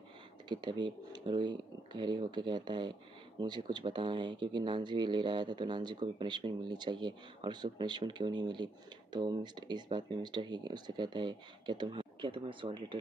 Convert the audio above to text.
कि तभी रुई खड़ी होकर कहता है मुझे कुछ बताना है, क्योंकि नानजी भी लेट आया था तो नानजी को भी पनिशमेंट मिलनी चाहिए और उसको पनिशमेंट क्यों नहीं मिली। तो मिस्टर इस बात में मिस्टर ही उससे कहता है क्या तुम्हारा सॉरी लेटर।